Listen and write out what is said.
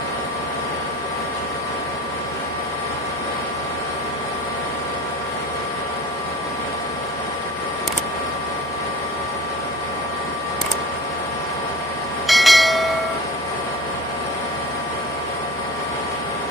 (no speech)